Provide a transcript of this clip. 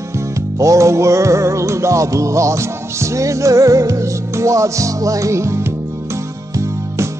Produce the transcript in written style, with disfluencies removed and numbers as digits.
For a world of lost sinners was slain.